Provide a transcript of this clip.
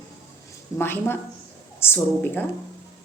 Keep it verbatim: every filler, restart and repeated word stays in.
మహిమ స్వరూపిగా.